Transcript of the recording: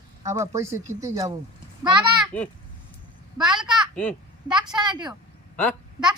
आबा, पैसे किती घ्या भाऊ. बाबा. बालका. दक्षिणा ठेव. हा. दक्षिणा.